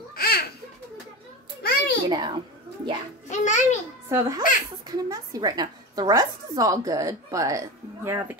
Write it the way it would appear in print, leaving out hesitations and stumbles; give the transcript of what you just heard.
You know, yeah. Hey, Mommy. So the house is kind of messy right now. The rest is all good, but yeah, the